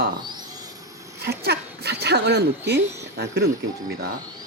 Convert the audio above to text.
살짝 살짝 어려운 느낌? 약간 그런 느낌을 줍니다.